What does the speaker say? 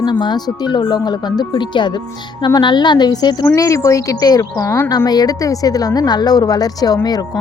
நம்ம சுற்றில உள்ளவங்களுக்கு வந்து பிடிக்காது. நம்ம நல்லா அந்த விஷயத்தை முன்னேறி போய்க்கிட்டே இருப்போம். நம்ம எடுத்த விஷயத்தில் வந்து நல்ல ஒரு வளர்ச்சியாகவுமே இருக்கும்.